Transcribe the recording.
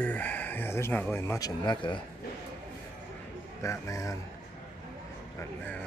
Yeah, there's not really much in NECA. Batman. Batman.